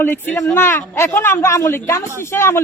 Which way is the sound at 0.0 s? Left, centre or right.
Left.